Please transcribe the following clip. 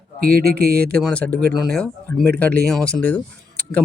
పీఈటీకి అయితే మన సర్టిఫికేట్లు ఉన్నాయో అడ్మిట్ కార్డులు ఏం అవసరం లేదు. ఇంకా.